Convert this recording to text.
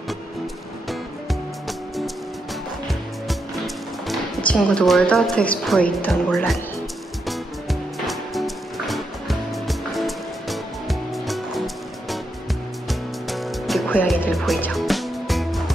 이 친구도 월드아트 엑스포에 있던 몰랑이. 우리 고양이들 보이죠?